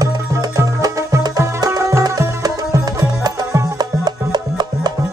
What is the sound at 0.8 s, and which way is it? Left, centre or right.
Music, right.